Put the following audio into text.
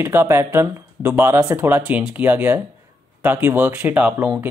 का पैटर्न दोबारा से थोड़ा चेंज किया गया है ताकि वर्कशीट आप लोगों के।